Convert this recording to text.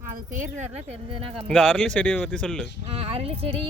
அது பேர் தெரியல, தெரிஞ்சதுன்னா. இந்த அரளி செடியை பற்றி சொல்லு. அரளி செடி.